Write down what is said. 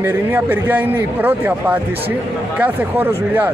Σημερινή απεργία είναι η πρώτη απάντηση κάθε χώρος δουλειάς.